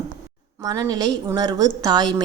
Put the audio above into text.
மனநிலை, உணர்வு, தாய்மை.